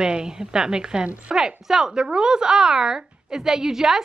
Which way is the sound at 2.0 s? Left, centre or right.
Right.